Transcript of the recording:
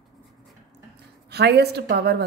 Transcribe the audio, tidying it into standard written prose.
Highest power.